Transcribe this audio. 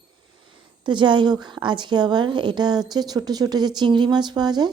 তো যাই হোক, আজকে আবার এটা হচ্ছে ছোট ছোট যে চিংড়ি মাছ পাওয়া যায়।